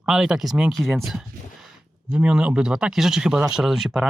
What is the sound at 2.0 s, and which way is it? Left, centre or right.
Speech, centre.